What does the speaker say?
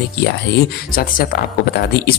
किया है। साथ ही साथ आपको बता दें इस